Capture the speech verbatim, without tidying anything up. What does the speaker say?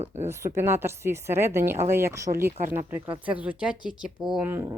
Супінатор свій всередині, але якщо лікар, наприклад, це взуття тільки по.